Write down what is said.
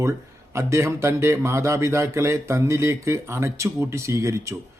അദ്ദേഹം തന്റെ മാതാപിതാക്കളെ തന്നിലേക്ക് അണച്ചുകൂട്ടി സ്വീകരിച്ചു.